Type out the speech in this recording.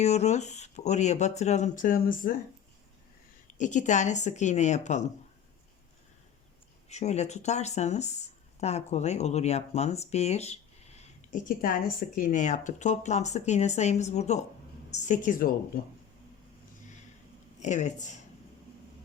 Oraya batıralım tığımızı. İki tane sık iğne yapalım. Şöyle tutarsanız daha kolay olur yapmanız. 1, 2 tane sık iğne yaptık. Toplam sık iğne sayımız burada 8 oldu. Evet.